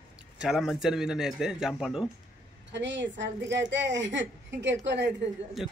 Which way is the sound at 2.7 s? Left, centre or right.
Right.